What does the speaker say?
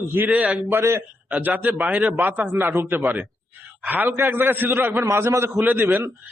ঘিরে একবারে, যাতে বাইরে বাতাস না ঢুকতে পারে। হালকা এক জায়গায় ছিদ্র রাখবেন, মাঝে মাঝে খুলে দিবেন।